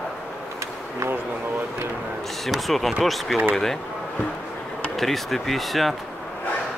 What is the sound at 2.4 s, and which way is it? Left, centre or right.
Speech, centre.